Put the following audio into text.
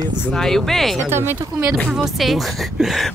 Saiu bem. Eu também tô com medo por você.